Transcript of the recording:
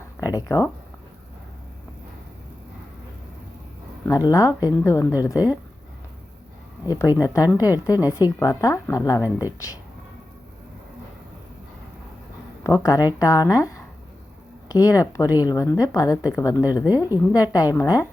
கிடைக்கும். நல்லா வெந்து வந்துடுது. இப்போ இந்த தண்டை எடுத்து நெசுக்கி பார்த்தா நல்லா வெந்துடுச்சு. இப்போது கரெக்டான கீரை பொரியல் வந்து பதத்துக்கு வந்துடுது. இந்த டைமில்.